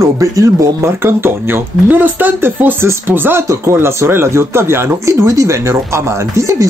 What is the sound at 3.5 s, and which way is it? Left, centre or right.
Speech, right.